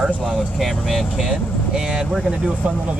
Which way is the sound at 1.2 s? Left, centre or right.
Centre.